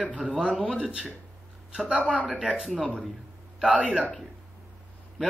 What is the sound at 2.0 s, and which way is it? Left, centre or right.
Speech, left.